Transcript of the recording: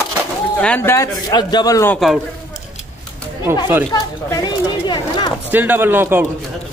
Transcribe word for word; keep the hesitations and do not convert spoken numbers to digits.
And that's a double knockout. Oh, sorry. Still double knockout.